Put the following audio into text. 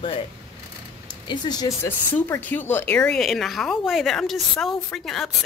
But this is just a super cute little area in the hallway that I'm just so freaking upset.